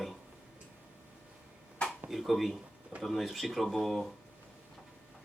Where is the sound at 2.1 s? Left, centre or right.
Centre.